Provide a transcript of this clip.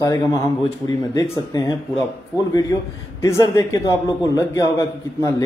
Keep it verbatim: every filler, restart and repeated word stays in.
सारेगामा हम भोजपुरी में देख सकते हैं पूरा full video. Teaser देख के तो आप लोग को लग गया होगा कि कितना।